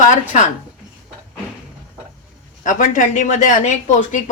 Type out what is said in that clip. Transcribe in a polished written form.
फार छान. आपण थंडीमध्ये अनेक पौष्टिक.